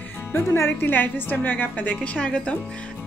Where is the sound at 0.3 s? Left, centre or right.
Left.